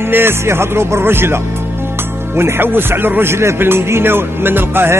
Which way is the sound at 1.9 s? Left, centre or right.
Right.